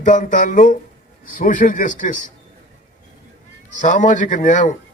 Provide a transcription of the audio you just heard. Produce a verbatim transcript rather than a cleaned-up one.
సిద్ధాంతాల్లో social justice, సామాజిక న్యాయం.